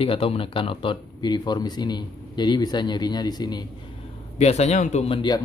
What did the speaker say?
Atau menekan otot piriformis ini. Jadi bisa nyerinya di sini. Biasanya untuk